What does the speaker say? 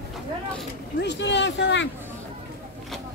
3 liraya soğan.